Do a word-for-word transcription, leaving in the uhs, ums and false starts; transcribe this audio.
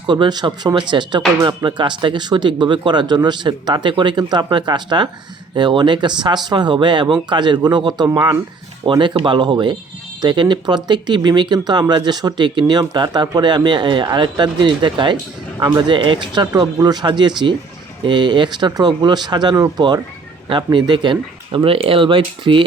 করবেন, সবসময় চেষ্টা করবেন আপনার কাজটাকে সঠিকভাবে করার জন্য, তাতে করে কিন্তু আপনার কাজটা অনেক সাশ্রয় হবে এবং কাজের গুণগত মান অনেক ভালো হবে। তো এখানে প্রত্যেকটি বিমে কিন্তু আমরা যে সঠিক নিয়মটা, তারপরে আমি আরেকটা জিনিস দেখাই, আমরা যে এক্সট্রা টপগুলো সাজিয়েছি, এই এক্সট্রা টপগুলো সাজানোর পর আপনি দেখেন আমরা L by three.